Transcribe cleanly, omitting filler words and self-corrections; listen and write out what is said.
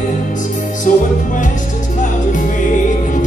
So when questions cloud your faith.